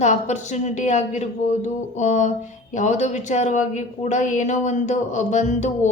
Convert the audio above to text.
Opportunity ಆಗಿರ್ಬೋದು, ಯಾವುದೋ ವಿಚಾರವಾಗಿ ಕೂಡ ಏನೋ ಒಂದು ಬಂದು.